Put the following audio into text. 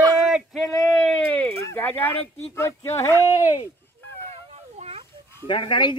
ছেলে গাজারে কি করছো হে? দাঁড় দাঁড়িয়ে।